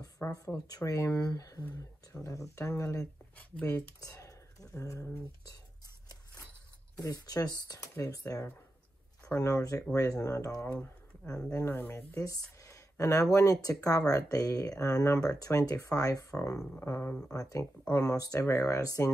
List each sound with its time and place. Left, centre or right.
0.2 s speech: left
0.7 s speech: left
7.0 s speech: left
11.5 s speech: left
12.3 s speech: left